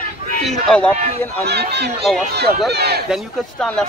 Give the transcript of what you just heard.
Feel our pain and you feel our struggle, then you could stand a